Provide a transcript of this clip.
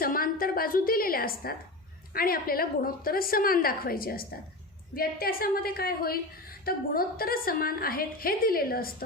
समांतर बाजू दिलेल्या असतात आणि आपल्याला गुणोत्तर समान दाखवायचे असतात. व्यत्यासामध्ये काय होईल, तर गुणोत्तर समान आहेत हे दिलेलं असतं.